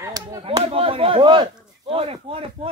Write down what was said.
4 4 4.